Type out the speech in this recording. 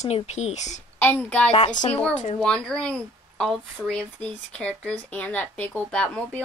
New piece. And guys, if you were wondering, all three of these characters and that big old Batmobile.